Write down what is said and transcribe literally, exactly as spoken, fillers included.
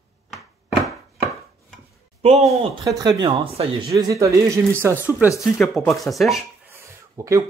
Bon, très très bien, hein. Ça y est, je les ai étalés, j'ai mis ça sous plastique pour pas que ça sèche. Ok,